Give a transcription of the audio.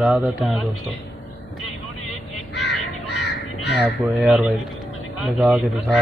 देते हैं दोस्तों। मैं आपको ARY लगा के दिखा।